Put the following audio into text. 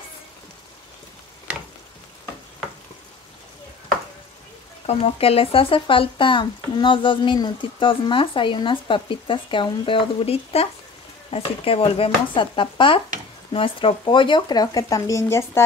Como que les hace falta unos 2 minutitos más. Hay unas papitas que aún veo duritas, así que volvemos a tapar. Nuestro pollo creo que también ya está.